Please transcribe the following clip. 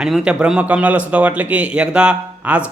आणि मग त्या ब्रह्मकमळाला सुद्धा वाटलं की एकदा आज.